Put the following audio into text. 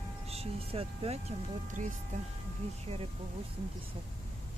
65 або 300, гейхери по 80.